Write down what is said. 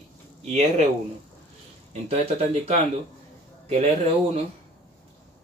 Y R1. Entonces esto está indicando que el R1